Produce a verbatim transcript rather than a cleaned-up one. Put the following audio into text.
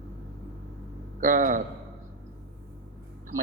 ก็